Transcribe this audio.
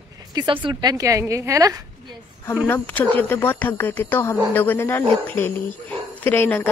कि सब सूट पहन के आएंगे, है ना? हम ना चलते चलते बहुत थक गए थे, तो हम लोगों ने ना लिफ्ट ले ली। फिर इन अंकल।